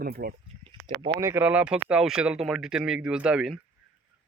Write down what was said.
Plot त्या 0.75 एकराला फक्त औषधाला तुम्हाला डिटेल मी एक दिवस दावेन.